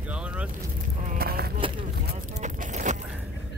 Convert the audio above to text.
Going, Rusty?